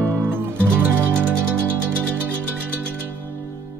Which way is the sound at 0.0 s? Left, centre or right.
Right.